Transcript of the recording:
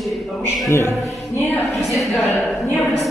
Потому что это не.